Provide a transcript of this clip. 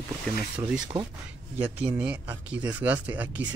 Porque nuestro disco ya tiene aquí desgaste, aquí se